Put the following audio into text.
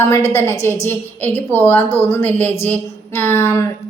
വേണ്ടി തന്നെ, ചേച്ചി എനിക്ക് പോകാൻ തോന്നുന്നില്ല ചേച്ചി.